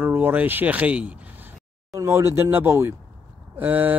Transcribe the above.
الوريشيخي. المولد النبوي.